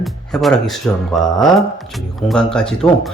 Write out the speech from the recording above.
해바라기 수전과 저기 공간까지도.